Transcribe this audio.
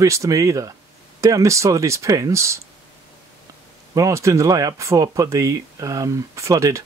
Obvious to me either. Down this side of these pins, when I was doing the layout before I put the flooded